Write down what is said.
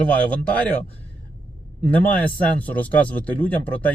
В Онтаріо. Немає сенсу розказувати людям про те,